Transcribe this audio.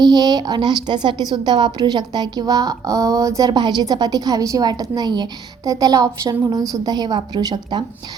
हे नाश्त्यासाठी सुद्धा वापरू शकता किंवा जर भाजी चपाती खावीशी वाटत नाही आहे तर त्याला ऑप्शन म्हणून सुद्धा हे वापरू शकता.